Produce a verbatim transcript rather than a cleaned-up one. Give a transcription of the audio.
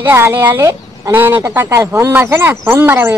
હાલી હાલી અને એને કરતા કાલ સોમવાર છે ને, સોમવારે.